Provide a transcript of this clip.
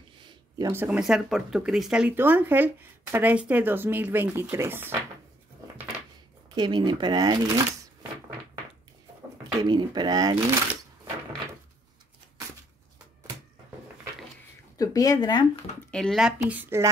Y vamos a comenzar por tu cristal y tu ángel para este 2023. ¿Qué viene para Aries? ¿Qué viene para Aries? Tu piedra, el lápiz.